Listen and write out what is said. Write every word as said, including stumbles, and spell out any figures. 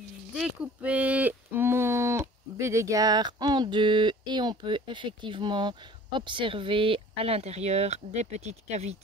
Découper mon bédégar en deux et on peut effectivement observer à l'intérieur des petites cavités.